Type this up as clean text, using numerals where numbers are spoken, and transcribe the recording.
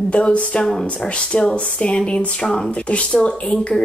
Those stones are still standing strong. They're still anchored.